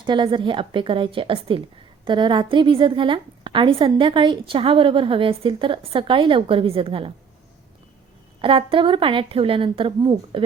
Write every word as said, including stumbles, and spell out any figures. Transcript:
नाश्त्याला जर हे अप्पे करायचे असतील तर रात्री भिजत घाला आणि संध्याकाळी चहाबरोबर हवे असतील तर सकाळी लवकर भिजत घाला. रात्रभर पाण्यात ठेवल्यानंतर मूग.